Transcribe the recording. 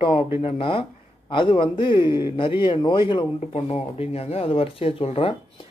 அப்படின்னா அது வந்து நிறைய நோய்களை உண்டு பண்ணும் அப்படிங்காங்க. அது வரிசையாக சொல்கிறேன்.